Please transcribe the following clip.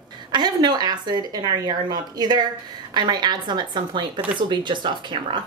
I have no acid in our yarn mop either. I might add some at some point, but this will be just off camera.